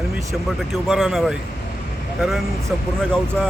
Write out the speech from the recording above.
आणि मी 100% उभा राहणार आहे, कारण संपूर्ण गावचा.